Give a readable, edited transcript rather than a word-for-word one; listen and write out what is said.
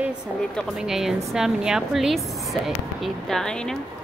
Guys, nandito kami ngayon sa Minneapolis, sa Edina.